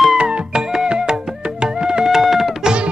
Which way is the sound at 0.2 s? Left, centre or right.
Right.